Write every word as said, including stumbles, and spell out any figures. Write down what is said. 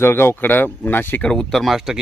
जळगावकडं, नाशिककडं, Uttar Maharashtra.